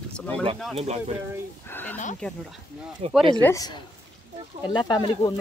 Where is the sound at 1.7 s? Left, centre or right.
Centre.